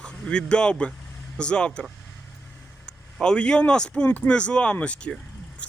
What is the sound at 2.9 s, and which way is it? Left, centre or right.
A man's voice, centre.